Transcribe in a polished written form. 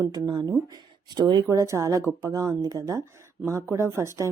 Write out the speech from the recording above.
ఉంటున్నాను. స్టోరీ కూడా చాలా గొప్పగా ఉంది కదా. మాకు కూడా ఫస్ట్ టైం.